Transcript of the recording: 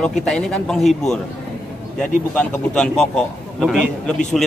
Kalau kita ini kan penghibur, jadi bukan kebutuhan pokok, lebih sulit.